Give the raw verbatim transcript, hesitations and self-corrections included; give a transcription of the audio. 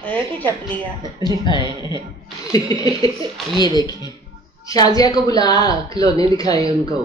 एक ही चपली है। दिखाएं, ये देखें। शाजिया को बुला, खिलौने दिखाए उनको।